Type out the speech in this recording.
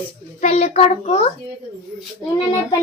పెళ్లి కొడుకు ఈయననే.